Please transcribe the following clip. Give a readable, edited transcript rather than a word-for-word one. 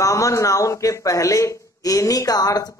Common noun के पहले any का अर्थ।